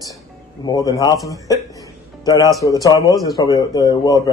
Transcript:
More than half of it. Don't ask me what the time was. It was probably the world